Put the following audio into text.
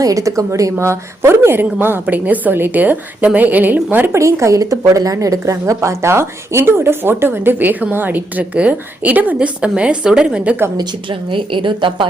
எடுத்துக்க முடியுமா, பொறுமையா இருங்கம்மா அப்படின்னு சொல்லிட்டு நம்ம எழில் மறுபடியும் கையெழுத்து போடலான்னு எடுக்கிறாங்க. பார்த்தா இந்துவோட போட்டோ வந்து வேகமா ஆடிட்டு இருக்கு. இதை வந்து நம்ம சுடர் வந்து கவனிச்சிட்றாங்க, ஏதோ தப்பா.